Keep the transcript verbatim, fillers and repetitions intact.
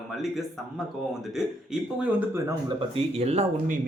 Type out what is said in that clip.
மல்லிக்கு செம்ம கோவம் வந்துட்டு, இப்போவே வந்து பார்த்தீங்கன்னா உங்களை பத்தி எல்லா உண்மையுமே.